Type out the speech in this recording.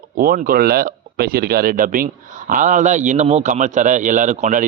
Own குரலில் பேசியிருக்காரு dubbing. அதனால தான் இன்னமும் கமல் சாரை எல்லாரும் கொண்டாடி.